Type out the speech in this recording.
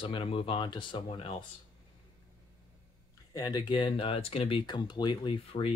I'm going to move on to someone else. And again, it's going to be completely free.